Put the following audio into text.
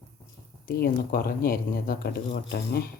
തീ ഒന്ന് കുറഞ്ഞരിഞ്ഞത് കടുക് പൊട്ടാൻ.